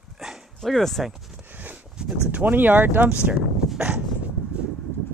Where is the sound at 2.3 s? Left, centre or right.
Right.